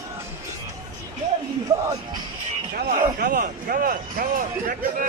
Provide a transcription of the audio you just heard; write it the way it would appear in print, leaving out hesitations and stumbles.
Come on, come on, come on, come on.